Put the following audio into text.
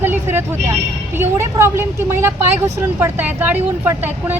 गल्ली फिरत होत्या. एवढे प्रॉब्लेम की महिला पाय घसरून पडतायत, गाडीहून पडतायत, कुणा.